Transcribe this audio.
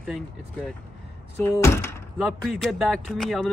Thing, it's good. So Lovepreet, get back to me. I'm gonna